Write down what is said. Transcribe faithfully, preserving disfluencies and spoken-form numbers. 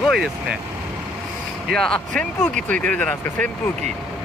ごいですね。いや、あ、扇風機ついてるじゃないですか、扇風機。